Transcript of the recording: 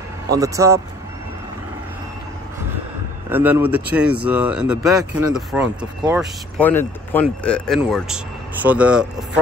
On the top, and then with the chains in the back and in the front, of course, pointed inwards, so the